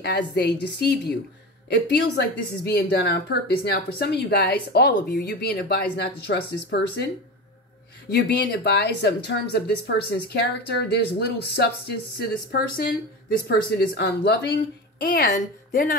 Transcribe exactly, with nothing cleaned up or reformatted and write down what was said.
As they deceive you. It feels like this is being done on purpose. Now, for some of you guys, all of you, you're being advised not to trust this person. You're being advised in terms of this person's character. There's little substance to this person. This person is unloving, and they're not